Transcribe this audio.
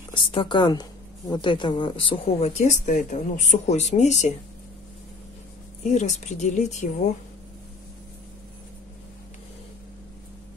Стакан вот этого сухого теста, это, ну, сухой смеси, и распределить его.